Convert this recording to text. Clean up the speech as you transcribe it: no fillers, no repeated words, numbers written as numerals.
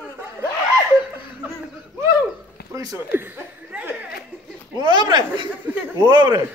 Тргни се, бе. О, бре! О, бре!